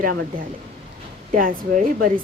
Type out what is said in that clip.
मंदिरामध्ये आले. त्याचवेळी बरीच.